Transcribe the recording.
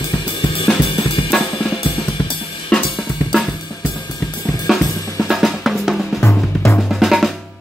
(no speech)